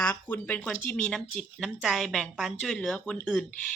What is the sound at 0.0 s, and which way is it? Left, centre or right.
Speech, left.